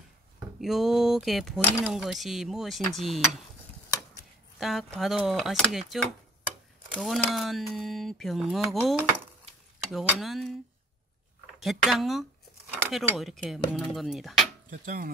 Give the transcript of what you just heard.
요게 보이는 것이 무엇인지 딱 봐도 아시겠죠? 요거는 병어고 요거는 갯장어 회로 이렇게 먹는 겁니다. 갯장어는.